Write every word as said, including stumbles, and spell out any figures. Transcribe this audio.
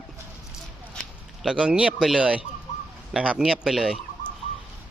แล้วก็เงียบไปเลยนะครับ เงียบไปเลย